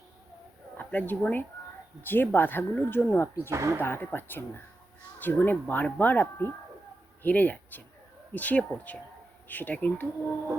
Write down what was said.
আপনার জীবনে যে বাধাগুলোর জন্য আপনি জীবনে দাঁড়াতে পারছেন না, জীবনে বারবার আপনি হেরে যাচ্ছেন, পিছিয়ে পড়ছেন, সেটা কিন্তু।